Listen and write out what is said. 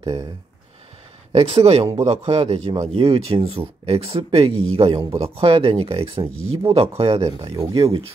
X가 0보다 커야 되지만 얘의 진수 x 빼기 2가 0보다 커야 되니까 x는 2보다 커야 된다. 여기.